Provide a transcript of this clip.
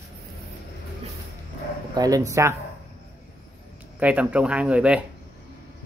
Một cây linh sam, cây tầm trung hai người B.